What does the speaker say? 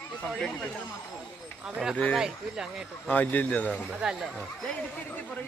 അവര് ആ ഇല്ല ഇല്ല, അതാണ്. അതല്ലേ.